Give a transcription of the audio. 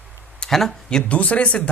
है ना। ये दूसरे सिद्धांत।